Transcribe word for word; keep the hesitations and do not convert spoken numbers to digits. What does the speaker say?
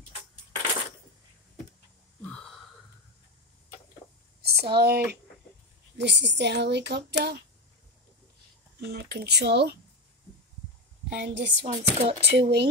So this is the helicopter remote control, and this one's got two wings.